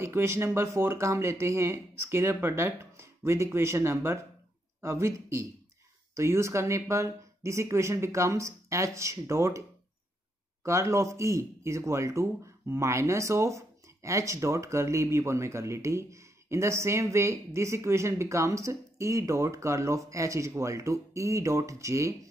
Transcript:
Equation number 4 का हम लेते हैं scalar product with equation number with E। तो use करने पर this equation becomes H dot curl of E is equal to minus of H dot curly B upon में curly T। In the same way this equation becomes E dot curl of H is equal to E dot J।